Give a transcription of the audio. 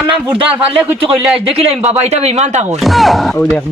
নাম ফুরদার, পারলে কিচ্ছু কইলে দেখিলাম বাবা, ইতা বেইমান থাকো। ও দেখ।